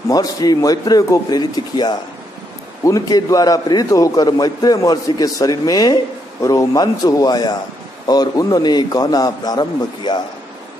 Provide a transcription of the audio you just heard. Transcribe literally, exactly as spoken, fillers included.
महर्षि मैत्रेय को प्रेरित किया। उनके द्वारा प्रेरित होकर मैत्रेय महर्षि के शरीर में रोमांच हो आया और उन्होंने कहना प्रारंभ किया।